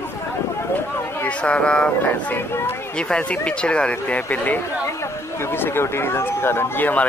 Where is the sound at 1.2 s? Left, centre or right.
Centre.